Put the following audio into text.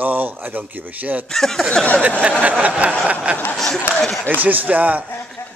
All. I don't give a shit. It's just.